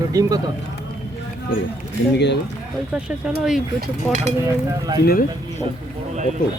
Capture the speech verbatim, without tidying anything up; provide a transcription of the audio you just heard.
ডিম কত? চলো, কোন দিকে যাবে? ওই পাশে চলো, ওই পটল। কি নেবে? অটো।